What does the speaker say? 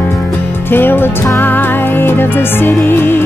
Till the tide of the city.